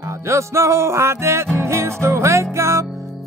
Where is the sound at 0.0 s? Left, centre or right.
Right.